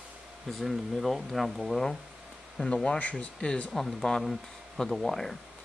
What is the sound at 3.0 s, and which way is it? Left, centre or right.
Speech, left.